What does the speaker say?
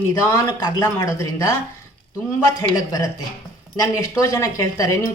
ನಿಧಾನಕ್ಕೆ ಅಗಲ ಮಾಡೋದ್ರಿಂದ ತುಂಬ ತೆಳ್ಳಗೆ ಬರುತ್ತೆ. ನನ್ನ ಎಷ್ಟೋ ಜನ ಕೇಳ್ತಾರೆ, ನೀವು.